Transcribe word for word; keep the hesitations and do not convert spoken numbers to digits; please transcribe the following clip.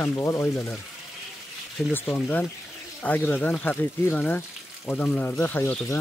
Kambag'al oilalar. Hindistondan, Agradan haqiqiy mana odamlarni hayotidan.